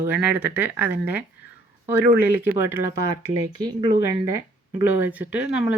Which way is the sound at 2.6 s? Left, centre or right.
Centre.